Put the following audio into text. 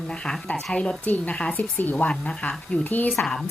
นะคะ แต่ใช้รถจริงนะคะ 14 วันนะคะ อยู่ที่